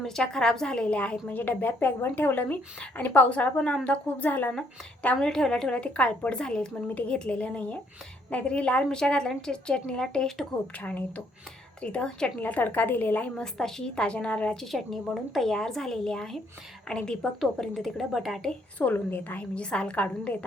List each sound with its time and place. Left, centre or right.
0.2 s a woman's voice: centre
1.4 s speech: left
3.2 s a woman's voice: left
5.1 s a woman's voice: centre
10.8 s a woman's voice: left
12.4 s speech: left
13.3 s a woman's voice: centre; by 14.5 s left
14.5 s a woman's voice: centre
17.4 s speech: centre
18.8 s speech: left
19.4 s a woman's voice: left